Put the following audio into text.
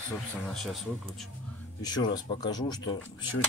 Собственно, сейчас выключу. Еще раз покажу, что счетчик.